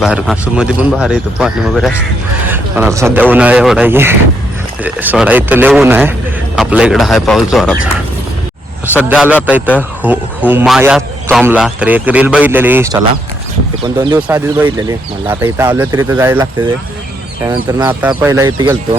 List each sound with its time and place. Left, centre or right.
0.0 s a man's voice: centre
8.9 s a man's voice: centre
14.2 s a man's voice: centre